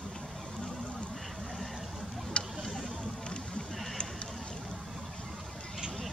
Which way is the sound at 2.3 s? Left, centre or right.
Left.